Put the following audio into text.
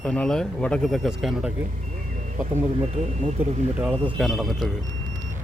அதனால் வடக்கு தெற்க ஸ்கேன் நடக்கு. 19 மீட்ரு 120 மீட்டர் ஆழத்தை ஸ்கேன் நடந்துகிட்ருக்கு.